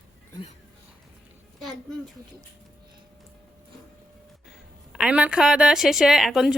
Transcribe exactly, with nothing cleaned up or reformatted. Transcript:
একদম ছুটি। আইমান খাওয়া দাওয়া শেষে এখন।